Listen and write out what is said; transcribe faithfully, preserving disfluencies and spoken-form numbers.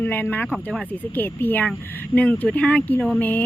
แลนด์มาร์คของจังหวัดศรีสะเกษเพียง หนึ่งจุดห้า กิโลเมตร